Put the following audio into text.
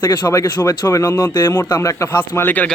থেকে সবাইকে শুভেচ্ছা অভিনন্দন। তো এই মুহূর্তে আমরা একটা ফার্স্ট মালিকের।